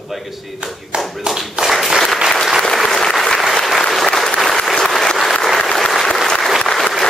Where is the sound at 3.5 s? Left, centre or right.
Centre.